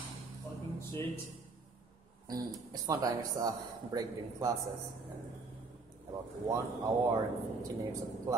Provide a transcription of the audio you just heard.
Fucking shit. It's fun time. It's a break during classes, and about 1 hour and 15 minutes of class.